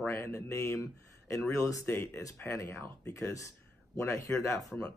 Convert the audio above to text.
Brand name in real estate is panning out, because when I hear that from a